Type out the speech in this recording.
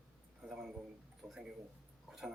반성하는 부분도 생기고 고쳐.